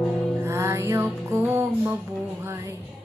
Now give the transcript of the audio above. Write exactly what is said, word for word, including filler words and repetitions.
Ayaw kong mabuhay.